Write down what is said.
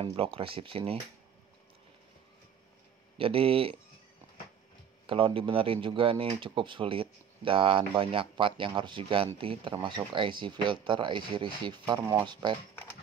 Blok receive sini. Jadi kalau dibenerin juga nih cukup sulit dan banyak part yang harus diganti, termasuk IC filter, IC receiver, MOSFET.